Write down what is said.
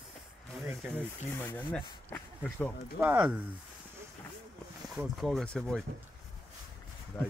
Nikad ni snimanja, ne. A što? Pa, Kod koga se bojite?